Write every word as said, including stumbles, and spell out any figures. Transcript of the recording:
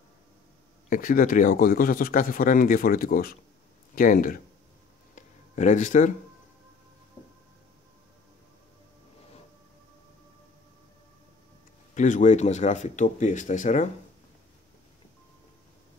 εξήντα τρία. Ο κωδικός αυτός κάθε φορά είναι διαφορετικός. Και Enter. Register. Please wait μας γράφει το πι ες φορ.